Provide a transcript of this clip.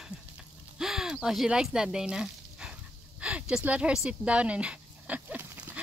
Oh, she likes that, Dana. Just let her sit down and.